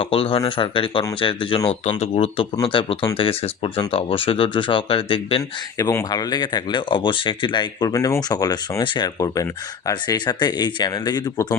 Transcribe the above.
সকল ধরনের সরকারি কর্মচারীদের জন্য অত্যন্ত গুরুত্বপূর্ণ, তাই প্রথম থেকে শেষ পর্যন্ত অবশ্যই ধৈর্য সহকারে দেখবেন এবং ভালো লেগে থাকলে অবশ্যই একটি লাইক করবেন এবং সকলের সঙ্গে শেয়ার করবেন। আর সেই সাথে এই চ্যানেলে যদি প্রথম